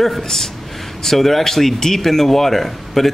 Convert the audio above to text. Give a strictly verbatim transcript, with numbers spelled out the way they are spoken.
Surface. So they're actually deep in the water, but it's